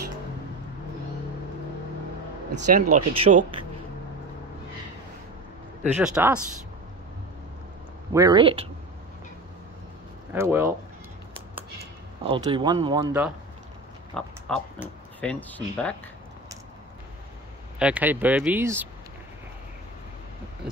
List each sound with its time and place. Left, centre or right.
2.5 s speech: right
5.9 s speech: centre
8.1 s speech: centre
10.3 s speech: centre
12.2 s speech: centre
14.1 s speech: centre
17.7 s speech: centre